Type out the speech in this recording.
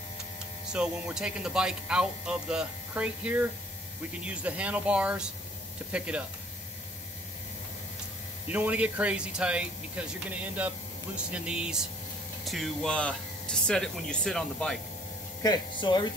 So when we're taking the bike out of the crate here, we can use the handlebars to pick it up. You don't want to get crazy tight because you're going to end up loosening these to set it when you sit on the bike. Okay, so everything.